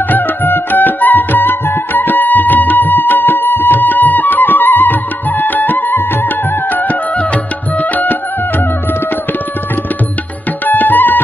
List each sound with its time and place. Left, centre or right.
0.1 s music: left
10.6 s music: left